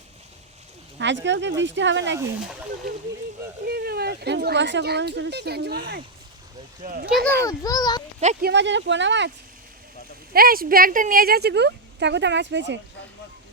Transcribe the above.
আজকেও কি বৃষ্টি হবে নাকি? কুয়াশা কুয়াশা চলে এসেছে। কি মাছ এটা? পোনা মাছ। এই ব্যাগটা নিয়ে যাচ্ছে গো, ঠাকুরটা মাছ পেয়েছে।